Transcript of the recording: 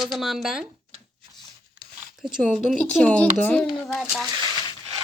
O zaman ben kaç oldum? 2 İkinci oldum. turnuvada.